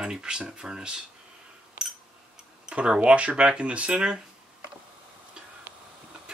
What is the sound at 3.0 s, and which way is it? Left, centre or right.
Speech, right.